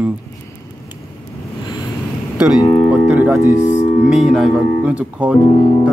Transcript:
3. Chord 3, that is mi. Now if I'm going to chord